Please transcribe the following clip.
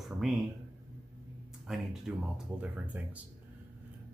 For me, I need to do multiple different things.